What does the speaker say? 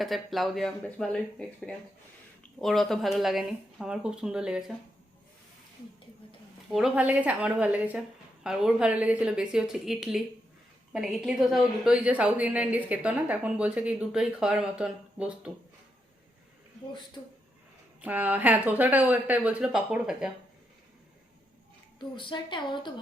সাথে পোলাও দেওয়া বেশ ভালোই এক্সপিরিয়েন্স। ওর অত ভালো লাগেনি, আমার খুব সুন্দর লেগেছে। ওরও ভালো লেগেছে, আমারও ভালো লেগেছে। আর ওর ভালো লেগেছিলো বেশি হচ্ছে ইডলি, মানে ইডলি ধোসা ও দুটোই যে south Indian dish খেত না, তখন বলছে কি দুটোই খাওয়ার মতন বস্তু। বস্তু। হ্যাঁ, ধোসাটা ও একটা বলছিল পাঁপড় ভাজা। ধোসাটা আমারও তো।